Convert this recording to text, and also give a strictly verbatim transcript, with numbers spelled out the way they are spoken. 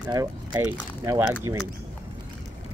No, hey, no arguing.